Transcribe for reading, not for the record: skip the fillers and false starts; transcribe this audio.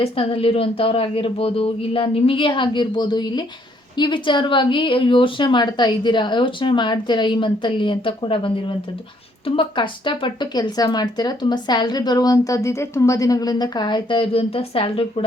ಸ್ಥಾನದಲ್ಲಿರುವಂಥವ್ರಾಗಿರ್ಬೋದು, ಇಲ್ಲ ನಿಮಗೆ ಆಗಿರ್ಬೋದು, ಇಲ್ಲಿ ಈ ವಿಚಾರವಾಗಿ ಯೋಚನೆ ಮಾಡ್ತಾ ಇದ್ದೀರಾ, ಯೋಚನೆ ಮಾಡ್ತೀರಾ ಈ ಮಂತಲ್ಲಿ ಅಂತ ಕೂಡ ಬಂದಿರುವಂಥದ್ದು. ತುಂಬ ಕಷ್ಟಪಟ್ಟು ಕೆಲಸ ಮಾಡ್ತೀರಾ, ತುಂಬ ಸ್ಯಾಲ್ರಿ ಬರುವಂಥದ್ದಿದೆ. ತುಂಬ ದಿನಗಳಿಂದ ಕಾಯ್ತಾ ಇರುವಂಥ ಸ್ಯಾಲ್ರಿ ಕೂಡ.